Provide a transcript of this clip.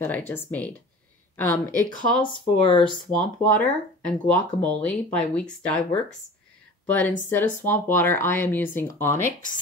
That I just made. It calls for Swamp Water and Guacamole by Weeks Dyeworks, but instead of Swamp Water, I am using Onyx.